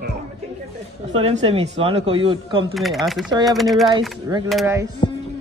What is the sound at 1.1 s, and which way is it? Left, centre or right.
Speech, right.